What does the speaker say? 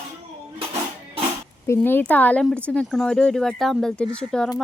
പിന്നെ ഈ താലം പിടിച്ച് നിൽക്കണവർ ഒരു വട്ടം അമ്പലത്തിന് ചുറ്റോറം.